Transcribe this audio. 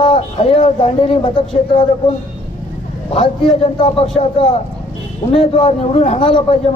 हरियाळ दांडेली मतक्षेत्रातून भारतीय जनता पक्षाचा उमेदवार निवडून आणायला पाहिजे.